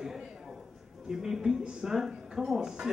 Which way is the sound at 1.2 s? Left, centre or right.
Centre.